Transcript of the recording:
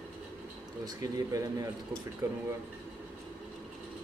तो इसके लिए पहले मैं अर्थ को फिट करूँगा।